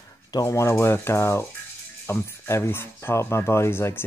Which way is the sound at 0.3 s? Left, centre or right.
Left.